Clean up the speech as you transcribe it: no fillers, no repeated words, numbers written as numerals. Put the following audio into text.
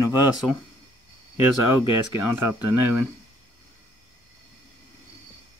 Universal. Here's the old gasket on top of the new one.